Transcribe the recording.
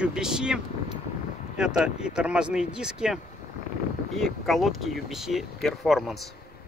UBC. Это и тормозные диски, и колодки UBC Performance.